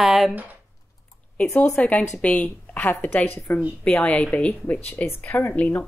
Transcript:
It's also going to have the data from BIAB, which is currently not